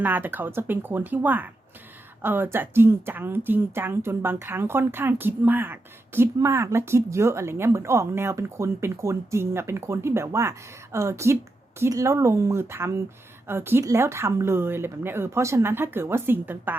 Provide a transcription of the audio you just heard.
นาแต่เขาจะเป็นคนที่ว่า จะจริงจังจริงจังจนบางครั้งค่อนข้างคิดมาก คิดมากและคิดเยอะอะไรเงี้ยเหมือนออกแนวเป็นคนจริงอะเป็นคนที่แบบว่า คิดคิดแล้วลงมือทำคิดแล้วทำเลยอะไรแบบเนี้ยเออเพราะฉะนั้นถ้าเกิดว่าสิ่งต่าง